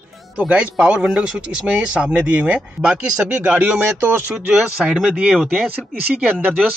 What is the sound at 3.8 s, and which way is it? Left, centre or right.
Speech, right.